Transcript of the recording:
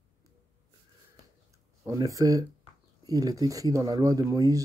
En effet, il est écrit dans la loi de Moïse.